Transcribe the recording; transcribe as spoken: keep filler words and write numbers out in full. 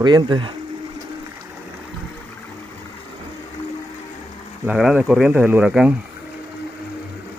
Corrientes, las grandes corrientes del huracán.